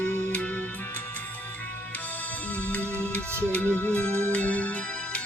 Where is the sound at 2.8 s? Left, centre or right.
Right.